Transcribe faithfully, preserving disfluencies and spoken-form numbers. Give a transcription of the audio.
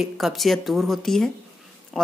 कब्जियत दूर होती है।